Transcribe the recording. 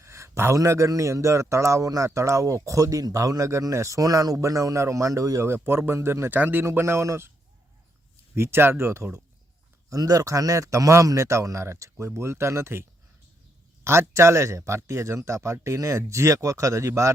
ભાવનગરની અંદર તળાવોના તળાવો ખોદીને ભાવનગરને સોનાનું બનાવનારો માંડવીયો હવે પોરબંદરને ચાંદીનું બનાવવાનો છે. વિચારજો થોડું. અંદર ખાને તમામ નેતાઓ નારાજ છે, કોઈ બોલતા નથી. આ જ ચાલે છે. ભારતીય જનતા પાર્ટીને હજી એક વખત, હજી 12.